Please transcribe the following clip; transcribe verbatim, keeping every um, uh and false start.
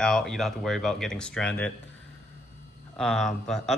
Out. You don't have to worry about getting stranded. Um, but